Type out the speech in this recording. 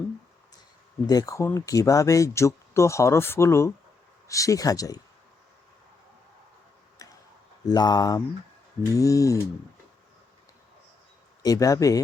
দেখুন কিভাবে যুক্ত হরফগুলো শেখা যায়। লাম, মিম, এভাবে।